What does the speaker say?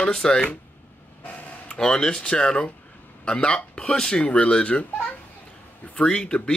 To say on this channel, I'm not pushing religion. You're free to be.